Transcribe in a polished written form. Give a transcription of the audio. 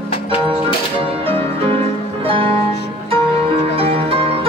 (no speech)